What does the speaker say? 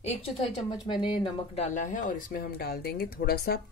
1/4 चम्मच मैंने नमक डाला है और इसमें हम डाल देंगे थोड़ा सा